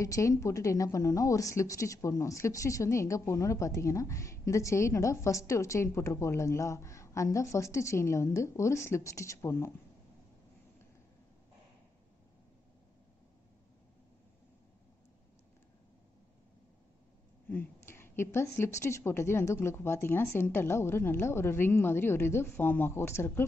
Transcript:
Chain போட்டுட்டு என்ன பண்ணணும்னா ஒரு ஸ்லிப் ஸ்டிச் போடணும். ஸ்லிப் ஸ்டிச் வந்து எங்கே போடணும்னு பார்த்தீங்கன்னா இந்த செயினோட ஃபஸ்ட்டு ஒரு செயின் போட்டிருப்போம் இல்லைங்களா, அந்த ஃபஸ்ட்டு செயினில் வந்து ஒரு ஸ்லிப் ஸ்டிச் போடணும். இப்போ ஸ்லிப் ஸ்டிச் போட்டதே வந்து உங்களுக்கு பார்த்தீங்கன்னா சென்டரில் ஒரு நல்ல ஒரு ரிங் மாதிரி ஒரு இது ஃபார்ம் ஆகும், ஒரு சர்க்கிள்.